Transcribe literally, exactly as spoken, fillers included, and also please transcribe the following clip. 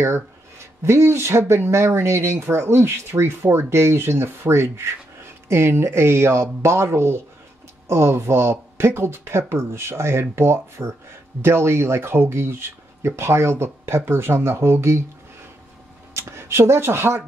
These have been marinating for at least three, four days in the fridge in a uh, bottle of uh, pickled peppers I had bought for deli, like hoagies. You pile the peppers on the hoagie. So that's a hot